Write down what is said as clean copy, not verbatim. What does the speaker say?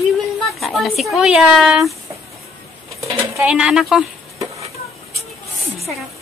Kain na si Kuya. Kain na anak ko. Sarap.